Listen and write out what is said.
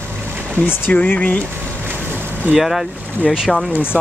Mistio'yu bir yerel yaşayan insan.